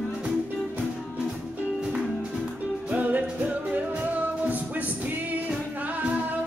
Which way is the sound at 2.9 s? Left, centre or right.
Right.